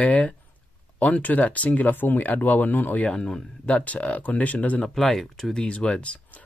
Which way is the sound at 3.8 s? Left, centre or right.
Left.